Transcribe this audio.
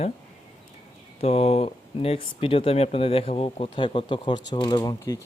তো নেক্সট ভিডিওতে আমি আপনাদের দেখাবো কোথায় কত খরচ হলো এবং কী।